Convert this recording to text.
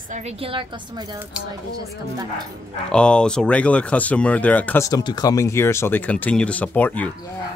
A regular customer, that's why they just come back here. Oh, so regular customer, they're accustomed to coming here, so they continue to support you. Yeah.